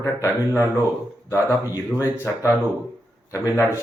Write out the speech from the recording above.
తమిళనాడులో దాదాపు 20 చట్టాలు తమిళనాడు.